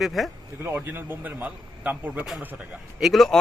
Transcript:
ভাই? এগুলো অরিজিনাল বোম্বের মাল, দাম পড়বে 1500 টাকা। এগুলো।